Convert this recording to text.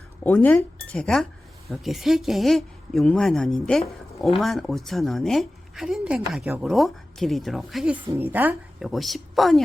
오늘 제가 이렇게 3개에 6만원인데 55,000원에 할인된 가격으로 드리도록 하겠습니다. 요거 10번이.